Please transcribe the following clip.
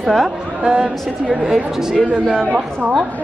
We zitten hier nu eventjes in een wachthal.